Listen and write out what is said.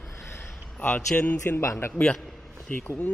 Ở trên phiên bản đặc biệt thì cũng.